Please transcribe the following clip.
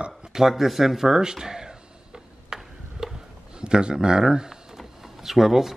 Plug this in first. Doesn't matter. Swivels.